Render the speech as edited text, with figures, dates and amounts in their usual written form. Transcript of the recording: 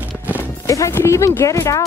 If I could even get it out.